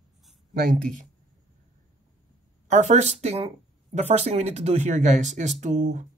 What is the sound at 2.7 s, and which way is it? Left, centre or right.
Speech, right.